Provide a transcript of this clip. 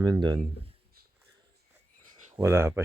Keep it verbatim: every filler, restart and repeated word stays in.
Namin doon, wala pa.